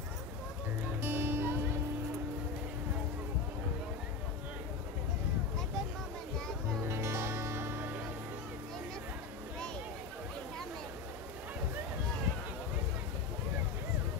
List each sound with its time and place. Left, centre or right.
1.0 s music: right
6.8 s music: right